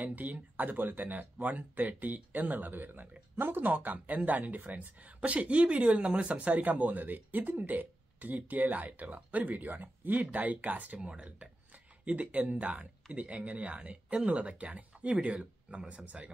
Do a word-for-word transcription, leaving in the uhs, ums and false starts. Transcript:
Nineteen അതുപോലെ തന്നെ one thirty എന്നുള്ളത് വരുന്നുണ്ട്. നമുക്ക് നോക്കാം എന്താണ് ഡിഫറൻസ്. പക്ഷേ ഈ വീഡിയോയിൽ നമ്മൾ സംസാരിക്കാൻ പോകുന്നത് ഇതിന്റെ ഡീറ്റെയിൽ ആയിട്ടുള്ള ഒരു വീഡിയോ ആണ്. ഈ ഡൈ കാസ്റ്റ് മോഡലിന്റെ ഇത് എന്താണ്, ഇത് എങ്ങനെയാണ് എന്നുള്ളതൊക്കെയാണ് ഈ വീഡിയോയിൽ നമ്മൾ സംസാരിക്കാൻ.